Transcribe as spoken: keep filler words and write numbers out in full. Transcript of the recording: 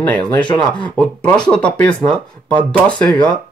Не, знаеш, она, од прошлата песна, па до сега.